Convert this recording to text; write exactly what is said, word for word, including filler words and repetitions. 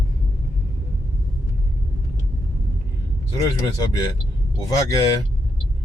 Zwróćmy sobie uwagę.